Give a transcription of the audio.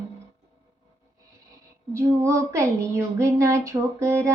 જુઓ કલયુગના છોકરા.